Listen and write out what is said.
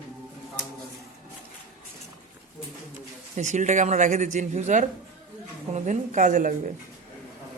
এই সিলটাকে আমরা রেখে দিচ্ছি, ইন ফিউচার কোনোদিন কাজে লাগবে।